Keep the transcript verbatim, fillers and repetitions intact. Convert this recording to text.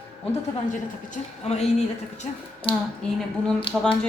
Onu da tabancayla takacağım ama iğneyle takacağım. Ha, iğne bunun tabanca.